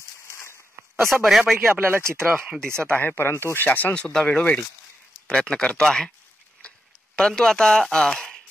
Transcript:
असं बऱ्यापैकी आपल्याला चित्र दिसत आहे, परंतु शासनसुद्धा वेळोवेळी प्रयत्न करतो आहे. परंतु आता.